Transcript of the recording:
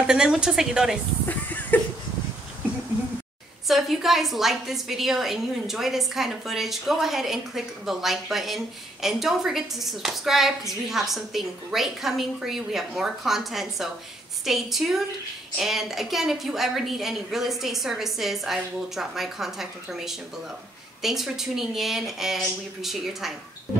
Tener muchos seguidores. So if you guys like this video and you enjoy this kind of footage, go ahead and click the like button. And don't forget to subscribe because we have something great coming for you. We have more content, so stay tuned. And again, if you ever need any real estate services, I will drop my contact information below. Thanks for tuning in, and we appreciate your time.